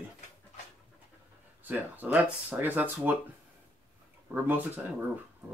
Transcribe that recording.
So yeah, so that's, I guess that's what we're most excited. We're